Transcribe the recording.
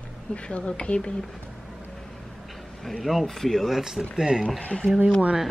You feel okay, babe? I don't feel, that's the thing. I really want to.